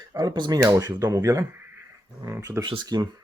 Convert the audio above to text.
Ale pozmieniało się w domu wiele. Przede wszystkim